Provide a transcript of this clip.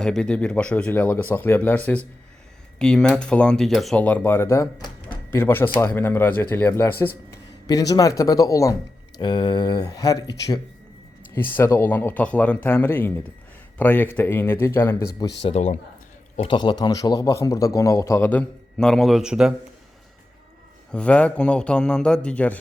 Sahibidir, birbaşa özü ilə əlaqə saxlaya bilərsiniz. Qiymət filan digər suallar barədə birbaşa sahibinə müraciət eləyə bilərsiniz. Birinci mərtəbədə olan hər iki hissədə olan otaqların təmiri eynidir. Proyekt də eynidir. Gəlin biz bu hissədə olan otaqla tanış olaq. Baxın, burada qonaq otağıdır. Normal ölçüdə. Və qonaq otağından da digər